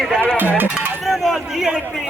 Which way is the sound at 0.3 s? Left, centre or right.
Right.